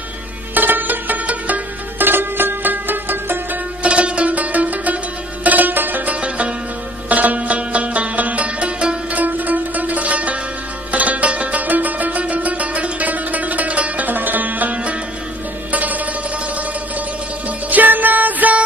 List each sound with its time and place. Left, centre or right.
0.6 s music: right
2.0 s music: right
3.8 s music: right
6.2 s music: right
9.1 s music: right
17.6 s music: right